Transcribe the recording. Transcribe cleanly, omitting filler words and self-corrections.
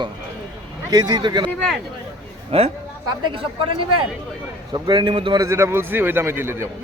KG তো কেন? নিবেন? হ্যাঁ, পাবদা কি সব করে নিবেন? সব করে নিবো, তোমার যেটা বলছি ওই দামে দিলে দেবো।